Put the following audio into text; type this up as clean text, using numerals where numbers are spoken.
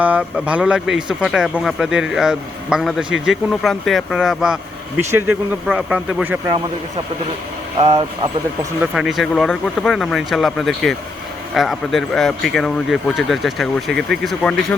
ভালো লাগবে এই সোফাটা। এবং আপনাদের বাংলাদেশের যে কোনো প্রান্তে আপনারা বা বিশ্বের যে কোনো প্রান্তে বসে আপনারা আমাদের কাছে আপনাদের পছন্দের ফার্নিচারগুলো অর্ডার করতে পারেন। আমরা ইনশাল্লাহ আপনাদেরকে আপনাদের ঠিকানা অনুযায়ী পৌঁছে দেওয়ার চেষ্টা করবো। সেক্ষেত্রে কিছু কন্ডিশন।